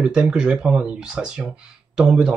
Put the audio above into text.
Le thème que je vais prendre en illustration tombe dans